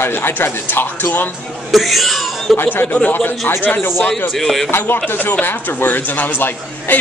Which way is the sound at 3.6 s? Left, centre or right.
Left.